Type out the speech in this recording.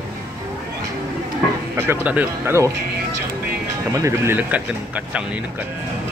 Tapi aku tak tahu macam mana dia boleh lekatkan kacang ni dekat.